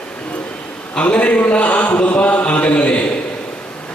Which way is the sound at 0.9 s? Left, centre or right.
Left.